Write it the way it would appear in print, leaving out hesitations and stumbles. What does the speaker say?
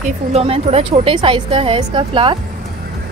के फूलों में थोड़ा छोटे साइज़ का है इसका फ्लावर।